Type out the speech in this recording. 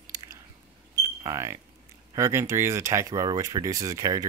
Alright. Hurricane 3 is a tacky rubber which produces a character.